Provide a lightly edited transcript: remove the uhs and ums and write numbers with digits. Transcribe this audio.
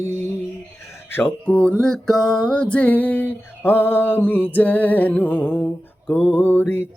সকল কাজে আমি যেন করি।